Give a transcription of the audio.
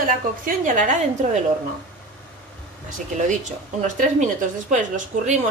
De la cocción ya la hará dentro del horno. Así que lo dicho, unos 3 minutos después lo escurrimos.